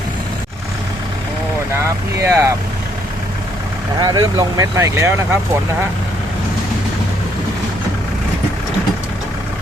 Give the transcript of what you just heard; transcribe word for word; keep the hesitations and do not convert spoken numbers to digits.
โอ้น้ำเพียบ นะฮะเริ่มลงเม็ดมาอีกแล้วนะครับฝนนะฮะ